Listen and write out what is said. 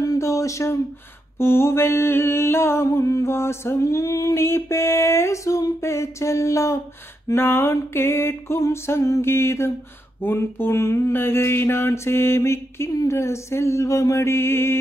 சந்தோஷம், பூவெல்லாம் உன் வாசம், நீ பேசும் பேச்செல்லாம் நான் கேட்கும் சங்கீதம், உன் புன்னகை நான் சேமிக்கின்ற செல்வமடி.